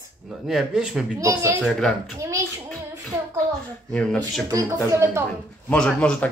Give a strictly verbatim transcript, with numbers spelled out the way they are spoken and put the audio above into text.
No, nie, mieliśmy beatboxa, Nie, nie, co ja grałem. Nie mieliśmy w tym kolorze. Nie wiem, napiszcie w Mieliśmy tylko komentarzu. Bo nie fioletowym. pamiętam. Może, może tak.